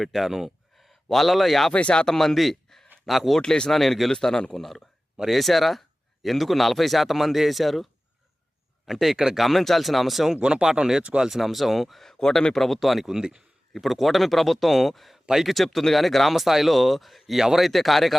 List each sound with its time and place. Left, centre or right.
0.0 s speech: centre
1.0 s a man's voice: centre
1.7 s speech: left
2.0 s speech: centre
3.4 s a man's voice: left
3.7 s speech: centre
4.1 s a man's voice: left
4.5 s speech: centre
8.9 s speech: centre
9.4 s speech: centre
10.4 s speech: right
11.3 s speech: centre
12.2 s a man's voice: centre